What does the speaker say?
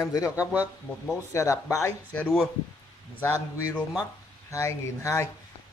Em giới thiệu các bác một mẫu xe đạp bãi, xe đua Giant Gyromax 2002.